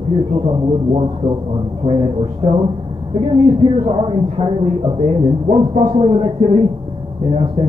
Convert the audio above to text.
Piers built on wood, wharves built on granite or stone. Again, these piers are entirely abandoned. Once bustling with activity, they now stand.